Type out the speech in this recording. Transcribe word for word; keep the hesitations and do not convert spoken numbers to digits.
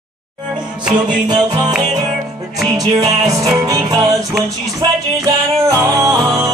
She'll be no fun in her. Her teacher asked her because when she stretches out her arm.